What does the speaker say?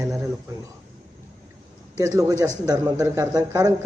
घेणाऱ्या लोकांनी. तेच लोक जास्त धर्मांतर करतात. कारण.